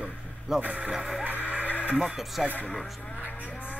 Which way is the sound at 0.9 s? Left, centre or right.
Centre.